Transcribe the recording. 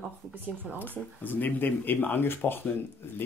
Auch ein bisschen von außen. Also neben dem eben angesprochenen